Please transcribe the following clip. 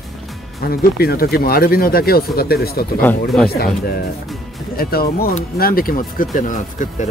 グッピーの時もアルビノだけを育てる人とかもおりましたんで、もう何匹も作ってるのは作ってる。